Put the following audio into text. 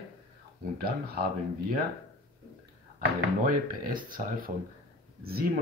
Und dann haben wir eine neue PS-Zahl von